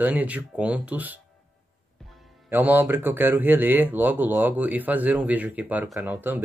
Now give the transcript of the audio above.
De contos. É uma obra que eu quero reler logo logo e fazer um vídeo aqui para o canal também.